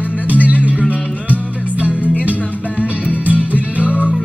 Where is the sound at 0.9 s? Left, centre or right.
Left.